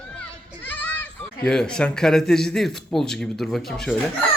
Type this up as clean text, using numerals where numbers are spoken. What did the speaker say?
Yo, yo, sen karateci değil futbolcu gibi dur bakayım şöyle.